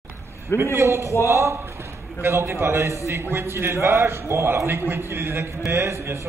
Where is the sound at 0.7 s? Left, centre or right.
Right.